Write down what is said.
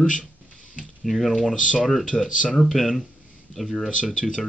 And you're going to want to solder it to that center pin of your SO232.